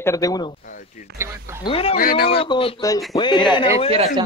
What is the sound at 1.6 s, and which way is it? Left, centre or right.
Speech, left.